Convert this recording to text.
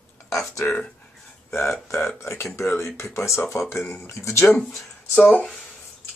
After that I can barely pick myself up and leave the gym. So.